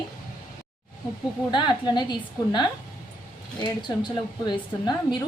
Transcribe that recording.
ఉప్పు కూడా అట్లనే తీసుకున్నా, 7 చెంచాల ఉప్పు వేస్తున్నా. మీరు